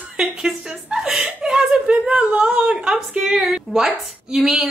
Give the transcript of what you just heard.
Like, it's just, it hasn't been that long. I'm scared. What? You mean